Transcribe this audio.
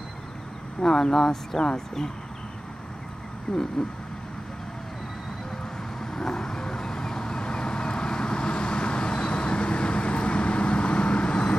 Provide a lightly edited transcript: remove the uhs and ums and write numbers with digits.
Now I lost Ozzy.